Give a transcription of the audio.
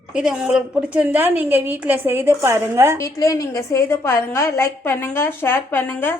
இது உங்களுக்கு பிடிச்சிருந்தா நீங்கள் வீட்டில் செய்து பாருங்கள். வீட்டிலே நீங்கள் செய்து பாருங்கள். லைக் பண்ணுங்கள், ஷேர் பண்ணுங்கள்.